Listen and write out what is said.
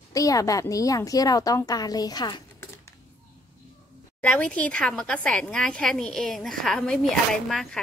เตี้ยแบบนี้อย่างที่เราต้องการเลยค่ะ และวิธีทำมันก็แสนง่ายแค่นี้เองนะคะ ไม่มีอะไรมากค่ะ